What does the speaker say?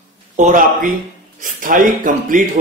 और आपकी स्थायी कंप्लीट हो।